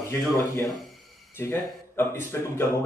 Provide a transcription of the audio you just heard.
ये जो लड़की है ना, ठीक है, अब इस पे तुम क्या कहोगे?